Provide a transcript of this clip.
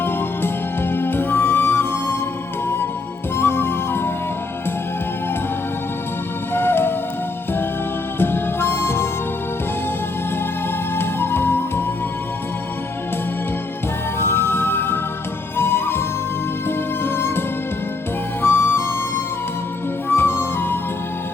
(no speech)